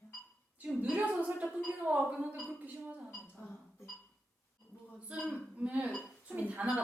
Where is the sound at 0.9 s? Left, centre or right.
Right.